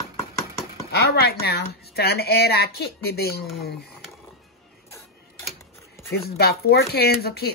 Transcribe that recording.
All right, now, it's time to add our kidney beans. This is about 4 cans of kidney.